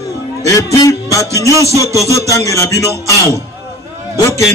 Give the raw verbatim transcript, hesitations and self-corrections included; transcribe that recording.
Et puis bato nyonso tozotangela bino awa, bokende.